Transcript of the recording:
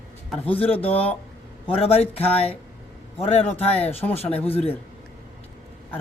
আর হুজুরে তো পরের বাড়িত খায়, পরে নথায়, সমস্যা নাই হুজুরের। আর।